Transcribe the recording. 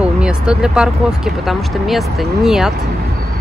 Место для парковки, потому что места нет.